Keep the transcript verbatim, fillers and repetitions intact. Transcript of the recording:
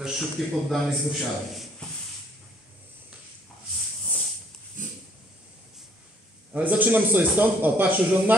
Szybkie poddanie z dosiadu. Ale zaczynam sobie stąd. O, patrzę, że on